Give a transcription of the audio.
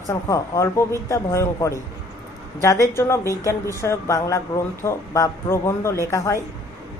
Option খ, অল্পবিদ্যা ভয়ঙ্করী। যাদের জন্য বিজ্ঞান বিষয়ক বাংলা গ্রন্থ বা প্রবন্ধ লেখা হয়,